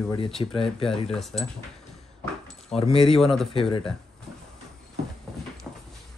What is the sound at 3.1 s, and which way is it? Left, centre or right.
Speech, centre.